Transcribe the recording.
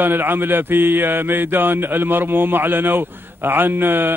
العاملة في ميدان المرموم أعلنوا عن.